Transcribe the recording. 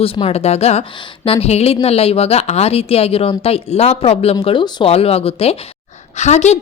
Use ಮಾಡಿದಾಗ ನಾನು ಹೇಳಿದ್ನಲ್ಲ ಇವಾಗ, ಆ ರೀತಿಯಾಗಿರುವಂಥ ಎಲ್ಲ ಪ್ರಾಬ್ಲಮ್ಗಳು ಸಾಲ್ವ್ ಆಗುತ್ತೆ. ಹಾಗೆ.